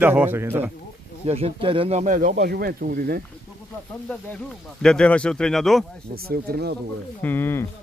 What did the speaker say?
Da roça, gente. E a gente querendo a melhor para a juventude, né? Eu tô contratando o Dedé, viu, Marcos? Dedé vai ser o treinador? Você é o treinador, é.